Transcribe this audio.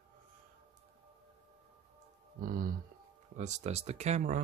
Let's test the camera.